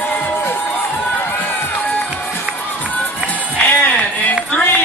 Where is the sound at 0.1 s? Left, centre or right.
Left.